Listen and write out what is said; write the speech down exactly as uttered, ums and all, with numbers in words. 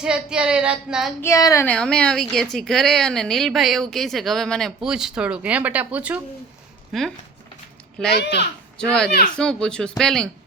છે અત્યારે રાતના અગિયાર અને અમે આવી ગયા છીએ ઘરે અને નીલભાઈ એવું કહે છે કે હવે મને પૂછ થોડુંક. હે બટા, પૂછું? હમ લાઈ તો જોવા દે, શું પૂછું? સ્પેલિંગ.